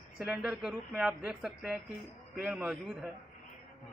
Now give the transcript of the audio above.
Cylinder के रूप में आप देख सकते हैं कि पेड़ मौजूद है।